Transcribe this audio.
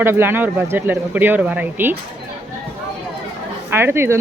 அஃபோர்டபுளான ஒரு பட்ஜெட்டில் இருக்கக்கூடிய ஒரு வெரைட்டி. அடுத்து இது.